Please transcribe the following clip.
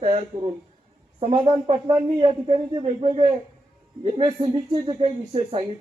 तयार करून समाधान पाटलांनी या ठिकाणी जे वेगवेगळे MSMEचे जे काही विषय सांगितले.